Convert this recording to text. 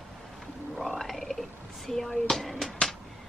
Right, then.